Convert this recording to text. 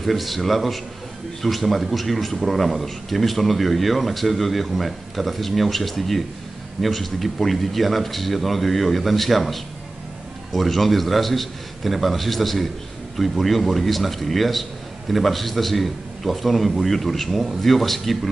Περιφέρειες της Ελλάδος τους θεματικούς κύκλους του προγράμματος. Και εμείς στο Νότιο Αιγαίο, να ξέρετε ότι έχουμε καταθέσει μια ουσιαστική πολιτική ανάπτυξη για τον Νότιο Αιγαίο, για τα νησιά μας. Οριζόντιες δράσεις, την επανασύσταση του Υπουργείου Εμπορικής Ναυτιλίας, την επανασύσταση του Αυτόνομου Υπουργείου Τουρισμού, δύο βασικοί